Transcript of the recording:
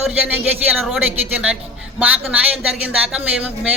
దౌర్జన్యం చేసి ఇలా రోడ్ ఎక్కించిండ్రంటే మాకు న్యాయం జరిగిన దాకా మేము.